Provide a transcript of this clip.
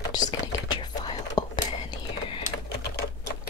Just gonna get your file open here.